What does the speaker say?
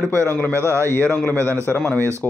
రంగుల మీద ఏ రంగుల మీద అయినా సరే మనం వేసుకోవచ్చు.